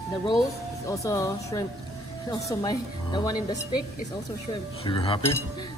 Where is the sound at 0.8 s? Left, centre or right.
Centre.